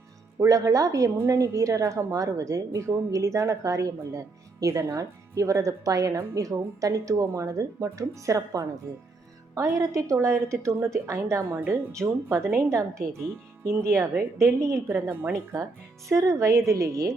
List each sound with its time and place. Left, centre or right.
0.3 s speech: right
9.6 s a woman's voice: right
9.9 s speech: right
11.4 s a woman's voice: right
11.7 s speech: right
13.8 s a woman's voice: right
16.0 s speech: right